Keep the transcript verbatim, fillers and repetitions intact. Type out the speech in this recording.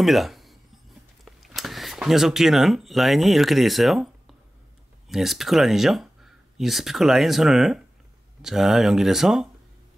입니다. 이 녀석 뒤에는 라인이 이렇게 되어 있어요. 네, 스피커 라인이죠. 이 스피커 라인 선을 잘 연결해서.